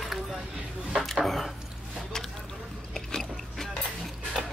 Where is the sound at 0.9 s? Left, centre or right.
Centre.